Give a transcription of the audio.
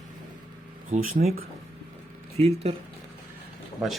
Глушник, фільтр. Бачимо.